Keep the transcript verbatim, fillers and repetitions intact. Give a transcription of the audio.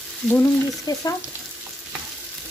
भूनूंगी इसके साथ।